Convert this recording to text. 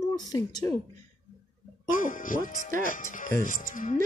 More thing too. Oh, what's that? Is